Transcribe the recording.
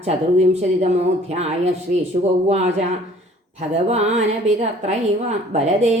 ചതുർവിംശതിതമോऽധ്യായ. ശ്രീശുക ഉവാച. ഭഗവാനപി തത്രൈവ ബലദേ.